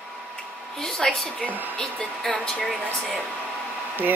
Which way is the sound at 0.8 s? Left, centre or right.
Centre.